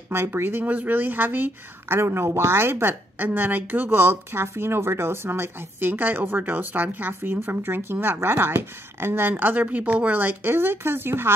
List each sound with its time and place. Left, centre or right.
0.1 s speech: right